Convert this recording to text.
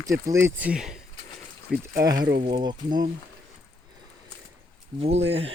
Теплиці під агроволокном були.